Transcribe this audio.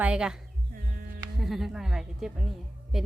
ไปกะ นั่งหลายก็เจ็บอันนี้ เป็น